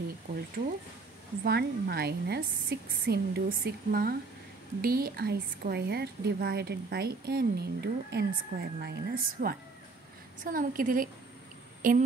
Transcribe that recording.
Equal to 1 minus 6 into sigma di square divided by n into n square minus 1. So നമുക്കിതിൽ